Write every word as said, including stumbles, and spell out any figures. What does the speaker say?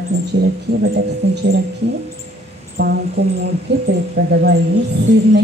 नीचे रखिए, बटक्स नीचे रखिए, पाँव को मोड़ के पेट पर दबाइए, सिर नहीं।